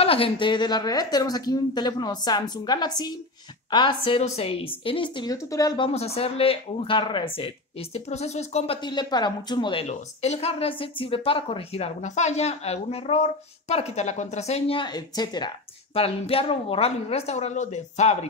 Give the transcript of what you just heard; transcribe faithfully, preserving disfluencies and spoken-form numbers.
Hola gente de la red, tenemos aquí un teléfono Samsung Galaxy A cero seis. En este video tutorial vamos a hacerle un hard reset. Este proceso es compatible para muchos modelos. El hard reset sirve para corregir alguna falla, algún error, para quitar la contraseña, etcétera. Para limpiarlo, borrarlo y restaurarlo de fábrica.